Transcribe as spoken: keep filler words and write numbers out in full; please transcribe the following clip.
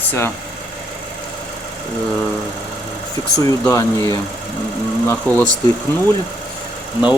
Фіксую дані на холостих нуль, на.